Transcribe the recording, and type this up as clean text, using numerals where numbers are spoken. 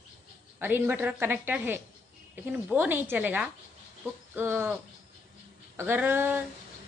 और inverter connected है लेकिन वो नहीं चलेगा। वो अगर।